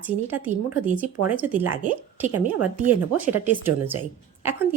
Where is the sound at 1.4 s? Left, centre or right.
Centre.